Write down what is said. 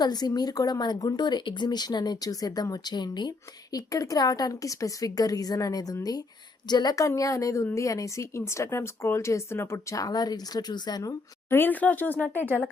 కలిసి మీరు కూడా మన గుంటూరు ఎగ్జిబిషన్ అనేది చూసేద్దాం, వచ్చేయండి. ఇక్కడికి రావడానికి స్పెసిఫిక్గా రీజన్ అనేది ఉంది. జలకన్య అనేది ఉంది అనేసి ఇన్స్టాగ్రామ్ స్క్రోల్ చేస్తున్నప్పుడు చాలా రీల్స్లో చూశాను. రీల్స్లో చూసినట్టే.